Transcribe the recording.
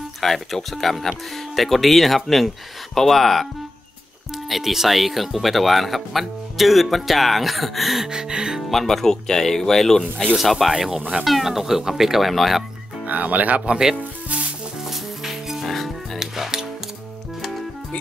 ถ่ายไปจบสกรรมครับ แต่ก็ดีนะครับเนื่องเพราะว่า ไอ้ที่ใส่เครื่องปรุงไปตะวานะครับ มันจืดมันจาง มันบ่ถูกใจวัยรุ่นอายุสาวป่ายอย่างผมนะครับ มันต้องเพิ่มความเผ็ดเข้าไปน้อยครับมาเลยครับความเผ็ด อันนี้ก็